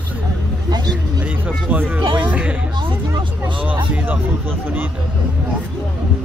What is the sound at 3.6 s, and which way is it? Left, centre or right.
Speech, right.